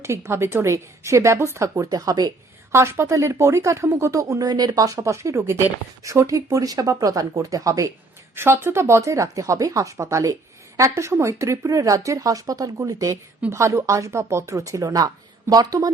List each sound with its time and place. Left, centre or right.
0.0 s speech: right
2.7 s speech: right
4.4 s speech: right
8.4 s speech: right
13.5 s speech: right